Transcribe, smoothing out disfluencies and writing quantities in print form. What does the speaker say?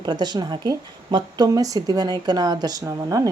ಪ್ರದಕ್ಷಿಣೆ ಹಾಕಿ ಮತ್ತೊಮ್ಮೆ ಸಿದ್ಧಿವಿನಾಯಕನ ದರ್ಶನವನ್ನು.